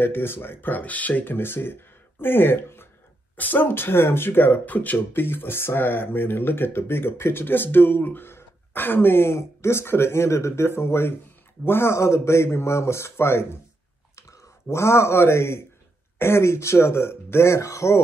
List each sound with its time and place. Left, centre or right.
0.0 s speech: left
14.7 s speech: left